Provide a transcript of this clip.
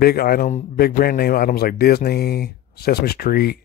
Big brand name items like Disney, Sesame Street.